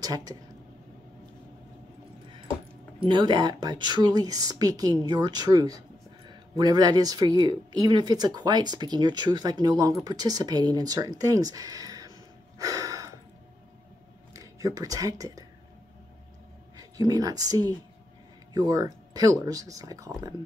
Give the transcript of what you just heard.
Protected. Know that by truly speaking your truth, whatever that is for you, even if it's a quiet speaking your truth, like no longer participating in certain things, you're protected. You may not see your pillars, as I call them.